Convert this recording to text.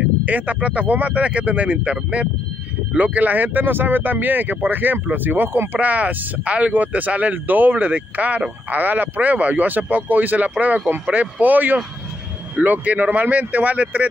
Esta plataforma tenés que tener internet. Lo que la gente no sabe también es que, por ejemplo, si vos compras algo, te sale el doble de caro. Haga la prueba. Yo hace poco hice la prueba, compré pollo. Lo que normalmente vale 3